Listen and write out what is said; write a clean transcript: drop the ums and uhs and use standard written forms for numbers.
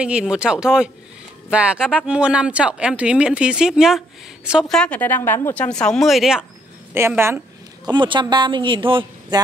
1.000 một chậu thôi. Và các bác mua 5 chậu em Thúy miễn phí ship nhá. Shop khác người ta đang bán 160 đấy ạ. Đây em bán có 130.000 thôi. Giá.